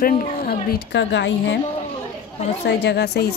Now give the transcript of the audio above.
Breed का गाय है, बहुत सारी जगह से।